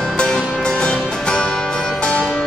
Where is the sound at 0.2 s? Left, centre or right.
Centre.